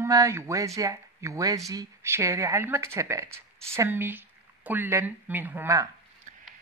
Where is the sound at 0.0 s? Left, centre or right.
Centre.